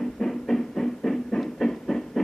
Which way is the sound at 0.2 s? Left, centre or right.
Centre.